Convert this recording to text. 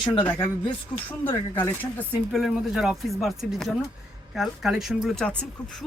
কালেকশনটা দেখাবে বেশ খুব সুন্দর একটা কালেকশন। সিম্পলের মধ্যে যারা অফিস ভার্সিটির জন্য কালেকশনগুলো চাচ্ছেন খুব।